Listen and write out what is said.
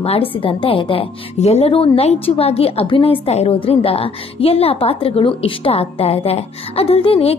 ಮಾಡಿಸಿದಂತೆ ಇದೆ. ಎಲ್ಲರೂ ನೈಜವಾಗಿ ಅಭಿನಯಿಸ್ತಾ ಇರೋದ್ರಿಂದ ಎಲ್ಲ ಪಾತ್ರಗಳು ಇಷ್ಟ ಆಗ್ತಾ ಇದೆ. ಅದಲ್ಲದೆ.